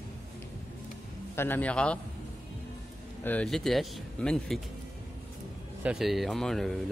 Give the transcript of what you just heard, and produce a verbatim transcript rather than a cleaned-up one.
Panamera euh, G T S, magnifique. Ça c'est vraiment le,